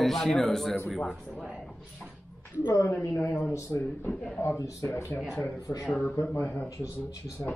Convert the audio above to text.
And she knows that we would. Blocks away. Well, and I mean, I honestly, obviously, I can't tell you for sure, but my hunch is that she's had.